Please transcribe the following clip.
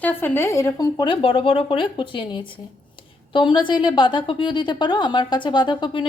ফেলে এরকম করে বড় বড় করে কুচিয়ে নিয়েছি। তোমরা চাইলে বাঁধাকপিও দিতে পারো, আমার কাছে বাঁধাকপি।